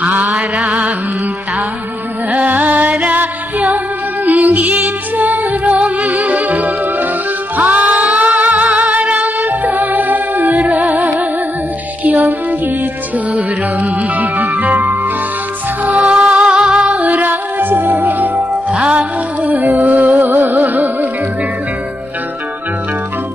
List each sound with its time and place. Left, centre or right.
0.0 s mantra: right
2.3 s music: right
15.8 s music: right
16.8 s music: right
18.7 s music: right